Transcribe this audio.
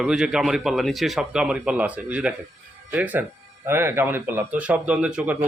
ওই যে গামারি পাল্লা, নিচে সব গামারি পাল্লা আছে, ওই যে দেখেন, দেখছেন? হ্যাঁ, গামারি পাল্লা। তো সব ধরনের চৌকাঠ।